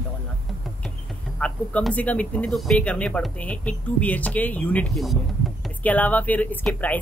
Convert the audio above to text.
आपको कम से कम इतने तो पे करने पड़ते हैं एक 2 BHK unit के लिए। इसके अलावा फिर इसके प्राइस।